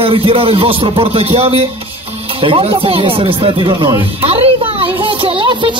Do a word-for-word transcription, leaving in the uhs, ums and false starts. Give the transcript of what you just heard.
A ritirare il vostro portachiavi e grazie Molto bene. Di essere stati con noi. Arriva invece l'F C.